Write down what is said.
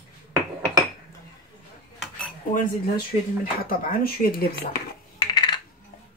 ونزيد لها شوية د الملحة طبعا وشوية د الابزار.